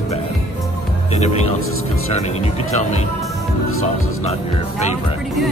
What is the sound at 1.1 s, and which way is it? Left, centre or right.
Speech, left.